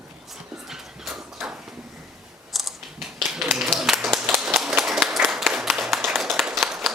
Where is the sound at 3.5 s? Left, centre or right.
Centre.